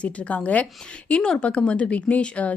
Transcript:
இருக்காங்க. இன்னொரு பக்கம் வந்து விக்னேஷ்.